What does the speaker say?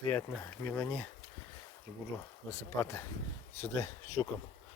Стоять на мілині і буду висипати сюди щукам.